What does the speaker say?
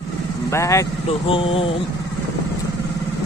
Back to home.